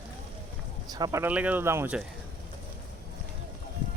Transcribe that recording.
ছাপাটা লেগে তো দাম হচ্ছে।